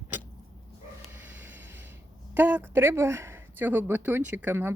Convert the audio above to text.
Так, треба цього батончика, мабуть.